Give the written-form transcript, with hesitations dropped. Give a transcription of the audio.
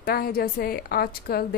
है जैसे आजकल।